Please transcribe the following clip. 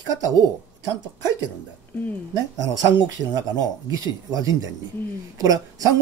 き方をちゃんと書いてるんだよ。ね、三国志の中の魏志倭人伝に。これは三国